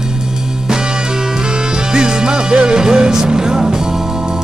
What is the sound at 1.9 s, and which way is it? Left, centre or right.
Music, centre.